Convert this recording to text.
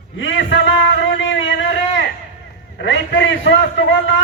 ಈ ಸಲ ಆದ್ರೂ ನೀವ್ ಏನಾರೇ ರೈತರ ವಿಶ್ವಾಸ ತಗೊಂಡ.